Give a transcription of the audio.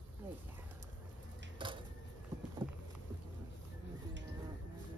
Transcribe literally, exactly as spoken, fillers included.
There you go. Maybe out, maybe.